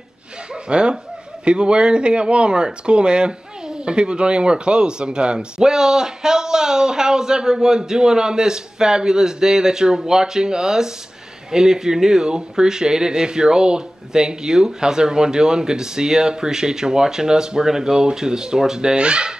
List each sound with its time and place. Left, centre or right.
0.7 s speech: right